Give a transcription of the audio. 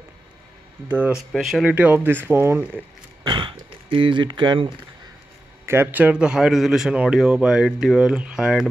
The speciality of this phone is it can capture the high resolution audio by dual high-end